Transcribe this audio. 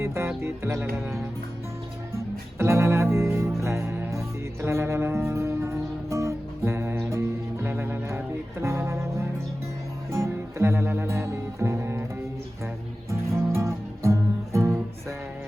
ตาตีตะลาลาลา ตะลาลาลาตีตะลาตีตะลาลาลาลา ลาลีตะลาลาลาลาตีตะลาลาลาลา ตีตะลาลาลาลาลาลีตะลาลาลีตัน แส